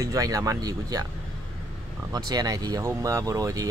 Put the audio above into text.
Kinh doanh làm ăn gì quý chị ạ. Con xe này thì hôm vừa rồi thì.